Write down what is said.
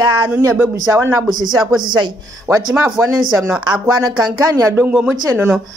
No ne abɛbusa wɔn abɔ sisi akɔsisa yi wɔkyemafoɔ ne nsɛm no akoa no kankan ne adongo mu kye no.